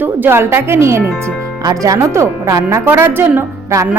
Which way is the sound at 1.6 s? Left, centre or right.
Right.